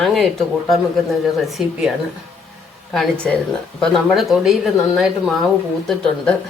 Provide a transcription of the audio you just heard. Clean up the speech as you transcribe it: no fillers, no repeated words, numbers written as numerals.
മാങ്ങയിട്ട് കൂട്ടാൻ വെക്കുന്ന ഒരു റെസിപ്പിയാണ് കാണിച്ചു തരുന്നത്. അപ്പം നമ്മുടെ തൊടിയിൽ നന്നായിട്ട് മാവ് പൂത്തിട്ടുണ്ട്.